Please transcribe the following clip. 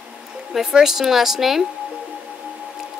My first and last name.